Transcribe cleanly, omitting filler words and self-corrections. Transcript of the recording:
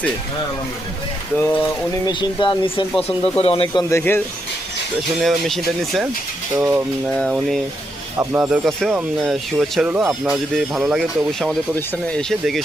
তো উনি মেশিনটা নিছেন পছন্দ করে, অনেকক্ষণ দেখে শুনে মেশিনটা নিছেন। তো উনি আপনাদের কাছেও শুভেচ্ছা রইল। আপনার যদি ভালো লাগে তো অবশ্যই আমাদের প্রতিষ্ঠানে এসে দেখে।